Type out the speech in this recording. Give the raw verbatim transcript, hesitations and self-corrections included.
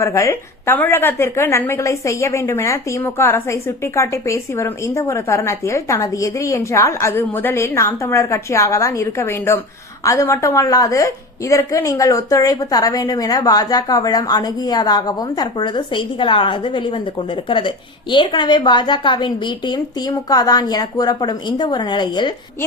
அவர்கள் தமிழகத்திற்கு நன்மைகளை செய்ய வேண்டும் என திமுக அரசை சுட்டிக்காட்டி பேசி வரும் இந்த ஒரு தருணத்தில் தனது எதிரி என்றால் அது முதலில் நாம் தமிழர் கட்சியாக தான் இருக்க வேண்டும். அது மட்டுமல்லாது இதற்கு நீங்கள் ஒத்துழைப்பு தர வேண்டும் என பாஜகவிடம் அணுகியதாகவும் தற்பொழுது செய்திகளானது வெளிவந்து கொண்டிருக்கிறது. ஏற்கனவே பாஜகவின் பி டீம் திமுக தான் என கூறப்படும் இந்த ஒரு நிலையில்.